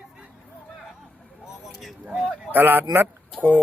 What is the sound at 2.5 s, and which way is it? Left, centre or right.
Speech, right.